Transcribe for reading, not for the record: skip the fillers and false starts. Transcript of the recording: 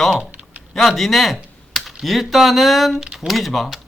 야, 니네 일단은 보이지 마.